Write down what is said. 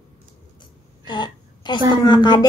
Kayak setengah KD.